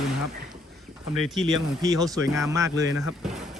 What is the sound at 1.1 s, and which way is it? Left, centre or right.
Speech, centre.